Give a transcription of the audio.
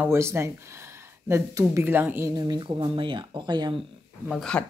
Hours na tubig lang inumin ko mamaya. O kaya mag-hot.